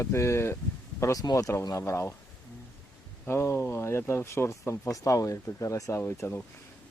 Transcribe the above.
Ти просмотров набрав. О, я там шортс там поставив, як ти карася витягнув.